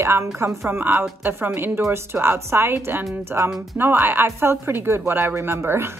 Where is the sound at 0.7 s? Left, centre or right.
Right.